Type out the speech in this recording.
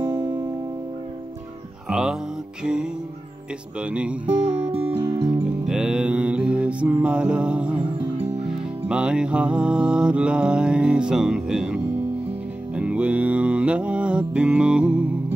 Our King is burning, and there lives my love. My heart lies on him and will not be moved.